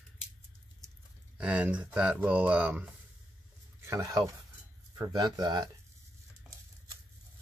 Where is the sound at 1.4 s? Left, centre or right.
Centre.